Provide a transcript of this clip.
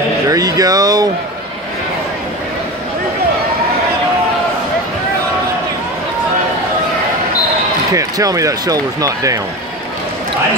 There you go. You can't tell me that shoulder's not down.